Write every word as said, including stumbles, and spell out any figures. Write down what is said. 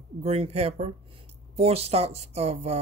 green pepper, four stalks of uh,